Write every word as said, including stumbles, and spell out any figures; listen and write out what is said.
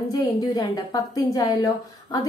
അഞ്ച് ഇൻറ്റു രണ്ട് പത്ത് ഇഞ്ചായല്ലോ. അത്.